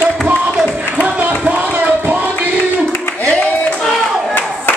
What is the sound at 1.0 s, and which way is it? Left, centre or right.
Crowd, right.